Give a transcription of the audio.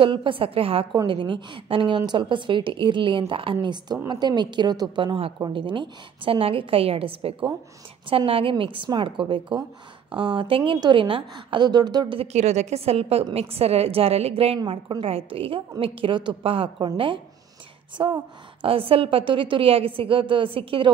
ಸ್ವಲ್ಪ ಸಕ್ಕರೆ ಹಾಕ್ಕೊಂಡಿದ್ದೀನಿ, ನನಗೆ ಒಂದು ಸ್ವಲ್ಪ ಸ್ವೀಟ್ ಇರಲಿ ಅಂತ ಅನ್ನಿಸ್ತು. ಮತ್ತು ಮಿಕ್ಕಿರೋ ತುಪ್ಪನೂ ಹಾಕ್ಕೊಂಡಿದ್ದೀನಿ. ಚೆನ್ನಾಗಿ ಕೈ ಆಡಿಸ್ಬೇಕು, ಚೆನ್ನಾಗಿ ಮಿಕ್ಸ್ ಮಾಡ್ಕೋಬೇಕು. ತೆಂಗಿನ ತುರಿನ ಅದು ದೊಡ್ಡ ದೊಡ್ಡದಕ್ಕಿರೋದಕ್ಕೆ ಸ್ವಲ್ಪ ಮಿಕ್ಸರ್ ಜಾರಲ್ಲಿ ಗ್ರೈಂಡ್ ಮಾಡ್ಕೊಂಡ್ರಾಯಿತು. ಈಗ ಮಿಕ್ಕಿರೋ ತುಪ್ಪ ಹಾಕ್ಕೊಂಡೆ. ಸೊ ಸ್ವಲ್ಪ ತುರಿ ತುರಿಯಾಗಿ ಸಿಕ್ಕಿದರೆ.